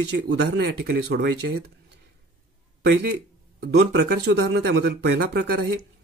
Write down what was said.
उदाहरणं या ठिकाणी सोडवायची आहेत. पहिली दोन प्रकारची उदाहरणं, त्यामधील पहिला प्रकार आहे.